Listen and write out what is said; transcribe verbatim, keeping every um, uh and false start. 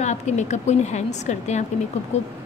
आपके मेकअप को इन्हेंस करते हैं, आपके मेकअप को।